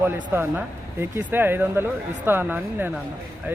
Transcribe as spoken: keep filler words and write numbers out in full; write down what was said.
ఇస్తా అన్న, ఎక్కిస్తే ఐదు వందలు ఇస్తా అన్న అని నేను అన్నా.